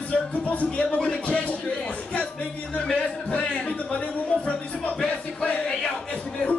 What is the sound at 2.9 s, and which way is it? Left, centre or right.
Speech, left.